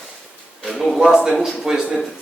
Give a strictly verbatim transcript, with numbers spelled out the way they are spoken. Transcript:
Ну, власне, мушу пояснити.